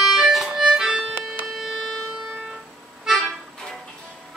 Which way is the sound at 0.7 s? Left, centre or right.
Centre.